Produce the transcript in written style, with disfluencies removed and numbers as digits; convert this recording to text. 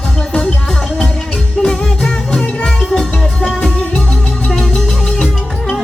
ว่าสัญญาเมื่อไรแม่จะให้ใครจะเปิดใจ เป็นพยาน